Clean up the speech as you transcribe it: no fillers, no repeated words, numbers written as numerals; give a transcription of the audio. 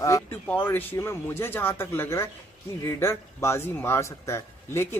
Weight to power ratio में मुझे जहां तक लग रहा है कि रेडर बाजी मार सकता है, लेकिन।